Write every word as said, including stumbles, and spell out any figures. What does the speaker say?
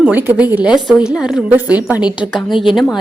முழிக்கவே இல்லை. ஸோ எல்லாரும் ரொம்ப ஃபீல் பண்ணிட்டு இருக்காங்க. என்ன.